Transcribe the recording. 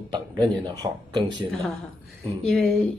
等着您的号更新呢。因为。